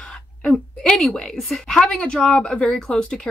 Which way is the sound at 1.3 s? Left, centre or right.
Centre.